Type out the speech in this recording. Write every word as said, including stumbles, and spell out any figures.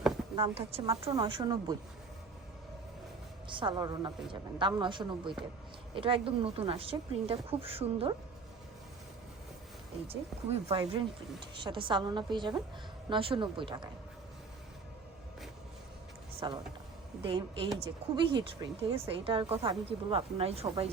দাম থাকছে মাত্র নয়শো নব্বই। সালোয়ার ওড়না পেয়ে যাবেন, দাম নয়শো নব্বইতে। এটা একদম নতুন আসছে, প্রিন্টটা খুব সুন্দর, এই যে খুবই ভাইব্রেন্ট প্রিন্ট, সাথে সালোয়ার পেয়ে যাবেন নয়শো নব্বই টাকায় সালোয়ারটা। দেন এই যে খুবই হিট প্রিন্ট, ঠিক আছে? এটার কথা আমি কি বলবো, আপনারাই সবাই।